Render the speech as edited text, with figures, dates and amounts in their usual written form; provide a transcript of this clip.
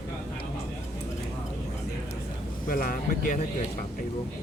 เวลาเมื่อกี้ถ้าเกิดปรับไอ้